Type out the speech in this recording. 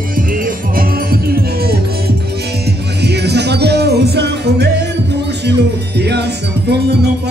E o forró continuou. E ele se apagou, o sanfoneiro cochilou e a sanfona não parou.